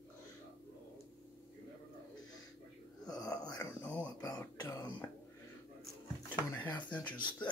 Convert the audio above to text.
I don't know, about 2.5 inches thick.